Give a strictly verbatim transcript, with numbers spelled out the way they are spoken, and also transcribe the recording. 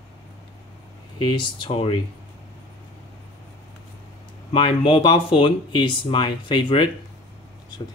History. My mobile phone is my favorite. So.